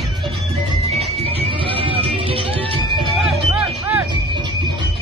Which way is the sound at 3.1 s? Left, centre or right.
Centre.